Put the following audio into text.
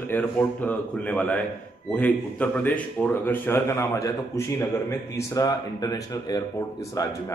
Airport खुलने वाला है, वो है उत्तर प्रदेश। और अगर शहर का नाम आ जाए तो कुशीनगर में तीसरा इंटरनेशनल एयरपोर्ट इस राज्य में।